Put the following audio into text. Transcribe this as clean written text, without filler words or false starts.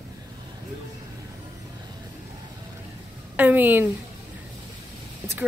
I mean, it's great.